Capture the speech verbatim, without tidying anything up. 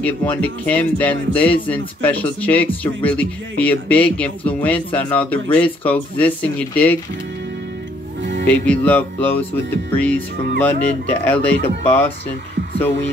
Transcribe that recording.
Give one to Kim, then Liz, and special chicks to really be a big influence on all the risk coexisting, you dig? Baby love blows with the breeze from London to L A to Boston. So we